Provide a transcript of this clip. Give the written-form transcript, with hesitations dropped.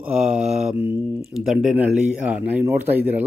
ದಂಡೇನಹಳ್ಳಿ. ನೀವು ನೋಡ್ತಾ ಇದ್ದೀರಲ್ಲ.